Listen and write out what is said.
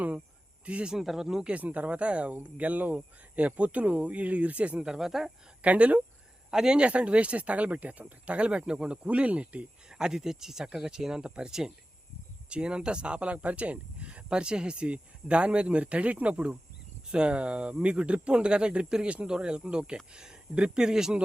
తీసేసిన తర్వాత, నూకేసిన తర్వాత, గెల్లు పొత్తులు వీళ్ళు ఇరిసేసిన తర్వాత కండెలు అది ఏం చేస్తారంటే వేస్ట్ చేసి తగలబెట్టేస్తుంటారు. తగలబెట్టకుండా కూలీలు నెట్టి అది తెచ్చి చక్కగా చేనంతా పరిచేయండి. చేనంతా సాపలాగా పరిచేయండి. పరిచేసి దాని మీద మీరు తడిట్టినప్పుడు మీకు డ్రిప్ ఉంది కదా, డ్రిప్ ఇరిగేషన్ ద్వారా వెళ్తుంది. Okay, drip irrigation.